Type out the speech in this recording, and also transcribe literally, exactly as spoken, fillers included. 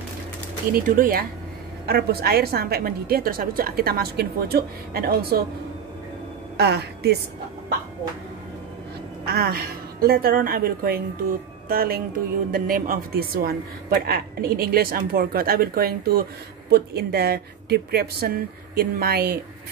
Ini dulu ya, rebus air sampai mendidih, terus habis itu kita masukin pucuk and also uh, this pakpo. Ah, later on I will going to telling to you the name of this one, but I, in English I'm forgot. I will going to put in the description in my.